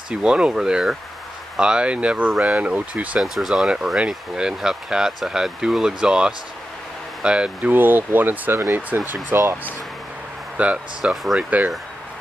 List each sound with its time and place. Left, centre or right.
0.1 s speech: centre
3.2 s speech: centre
7.7 s speech: right
10.6 s speech: centre